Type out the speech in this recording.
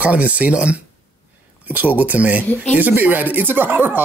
Can't even see nothing. Looks all good to me. It's a bit red. It's a bit alright.